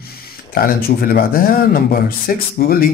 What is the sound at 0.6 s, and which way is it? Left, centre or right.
Speech, left.